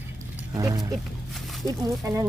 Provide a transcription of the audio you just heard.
อิบหมูอันนั้น